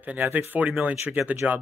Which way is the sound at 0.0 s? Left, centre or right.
Right.